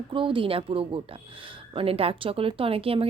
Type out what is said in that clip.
টুকরোও দিই না পুরো গোটা। মানে ডার্ক চকোলেট তো অনেকেই আমাকে।